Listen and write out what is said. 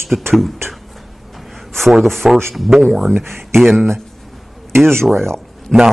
Substitute for the firstborn in Israel. Now,